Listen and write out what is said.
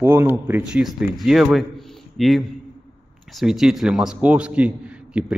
Икону Пречистой Девы и святитель Московский Киприан.